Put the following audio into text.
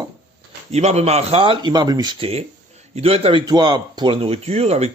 Imar b'ma'achal, imar b'mishte. Il doit être avec toi pour la nourriture, avec